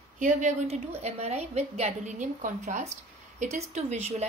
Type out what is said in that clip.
Here we are going to do MRI with gadolinium contrast. It is to visualize